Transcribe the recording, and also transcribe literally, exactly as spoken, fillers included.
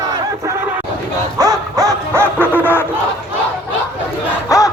হোক, হোক, হোক প্রতিবাদ। হোক।